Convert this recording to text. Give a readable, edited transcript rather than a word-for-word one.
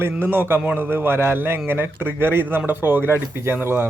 ഇന്ന് നോക്കാൻ പോണത് വരാലിനെ എങ്ങനെ ട്രിഗർ ചെയ്ത് നമ്മുടെ ഫ്രോഗിൽ അടിപ്പിക്കുക എന്നുള്ളതാണ്.